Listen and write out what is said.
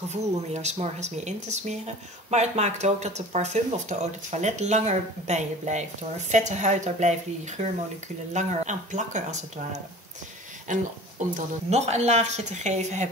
Gevoel om je daar 's morgens mee in te smeren. Maar het maakt ook dat de parfum of de eau de toilet langer bij je blijft. Door een vette huid, daar blijven die geurmoleculen langer aan plakken als het ware. En om dan nog een laagje te geven, heb